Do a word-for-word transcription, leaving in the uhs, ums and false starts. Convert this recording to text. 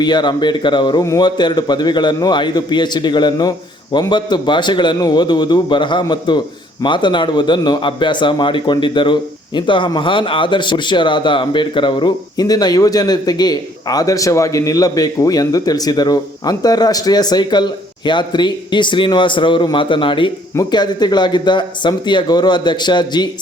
B R Ambedkar ಅವರು ಮೂವತ್ತೆರಡು ಪದವಿಗಳನ್ನು, ಐದು ಪಿ ಎಚ್ ಡಿಗಳನ್ನು, ಒಂಬತ್ತು ಭಾಷೆಗಳನ್ನು ಓದುವುದು, ಬರಹ ಮತ್ತು ಮಾತನಾಡುವುದನ್ನು ಅಭ್ಯಾಸ ಮಾಡಿಕೊಂಡಿದ್ದರು. ಇಂತಹ ಮಹಾನ್ ಆದರ್ಶ ಪುರುಷರಾದ ಅಂಬೇಡ್ಕರ್ ಅವರು ಇಂದಿನ ಯುವಜನತೆಗೆ ಆದರ್ಶವಾಗಿ ನಿಲ್ಲಬೇಕು ಎಂದು ತಿಳಿಸಿದರು. ಅಂತಾರಾಷ್ಟ್ರೀಯ ಸೈಕಲ್ ಯಾತ್ರಿ ಜಿ ಶ್ರೀನಿವಾಸ್ ರವರು ಮಾತನಾಡಿ, ಮುಖ್ಯ ಅತಿಥಿಗಳಾಗಿದ್ದ ಸಮಿತಿಯ ಗೌರವಾಧ್ಯಕ್ಷ ಜಿ.